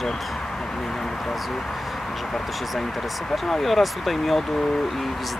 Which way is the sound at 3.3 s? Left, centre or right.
Centre.